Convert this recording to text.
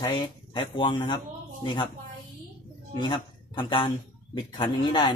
ช้ไขควงนะครับ นี่ครับ นี่ครับทำการบิดขันอย่างนี้ได้